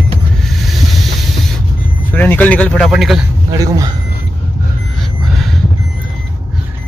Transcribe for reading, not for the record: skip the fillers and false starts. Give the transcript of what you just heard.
सूर्या निकल निकल फटाफट निकल, गाड़ी घुमा।